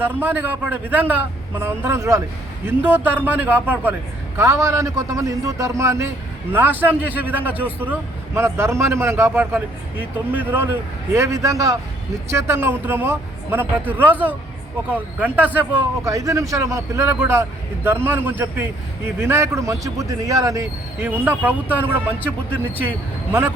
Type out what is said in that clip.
ధర్మాన్ని కాపాడే విధంగా మనం అందరం చూడాలి. హిందూ ధర్మాన్ని కాపాడుకోవాలి. కావాలని కొంతమంది హిందూ ధర్మాన్ని నాశనం చేసే విధంగా చూస్తున్నారు. మన ధర్మాన్ని మనం కాపాడుకోవాలి. ఈ 9 రోజులు ఏ విధంగా నిశ్చితంగా ఉంటున్నామో మనం ప్రతిరోజు ఒక గంట సేపు, ఒక 5 నిమిషాలు మన పిల్లలకు కూడా ఈ ధర్మాన్ని గురించి చెప్పి, ఈ వినాయకుడు మంచి బుద్ధిని ఇవ్వాలని, ఈ ఉన్న ప్రభుత్వాన్ని కూడా మంచి బుద్ధినిచ్చి మనకు.